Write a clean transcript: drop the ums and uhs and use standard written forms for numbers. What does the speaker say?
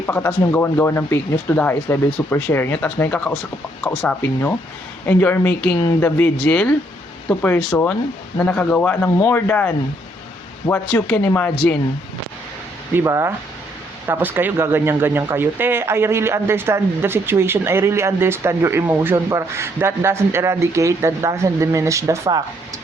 Pagkatapos nyo gawan-gawan ng fake news to the highest level, super share nyo, tapos ngayon kausapin nyo, and you are making the vigil to person na nakagawa ng more than what you can imagine. Di ba? Tapos kayo, gaganyan-ganyan kayo. Te, I really understand the situation. I really understand your emotion. Pero that doesn't eradicate, that doesn't diminish the fact.